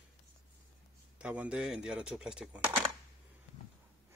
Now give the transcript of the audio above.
That one there and the other two plastic ones.